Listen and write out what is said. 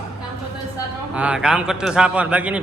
હા, કામ કરતો સાપ બાકી નહીં.